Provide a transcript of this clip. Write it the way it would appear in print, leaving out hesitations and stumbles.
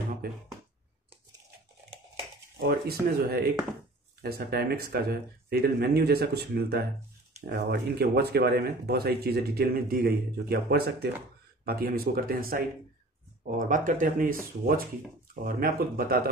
यहाँ पे। और इसमें जो है एक ऐसा टाइमेक्स का जो है रिडल मेन्यू जैसा कुछ मिलता है और इनके वॉच के बारे में बहुत सारी चीज़ें डिटेल में दी गई है जो कि आप पढ़ सकते हो। बाकी हम इसको करते हैं साइड और बात करते हैं अपनी इस वॉच की। और मैं आपको बताता